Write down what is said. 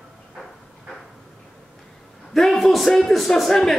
Therefore said the Sfas Emes.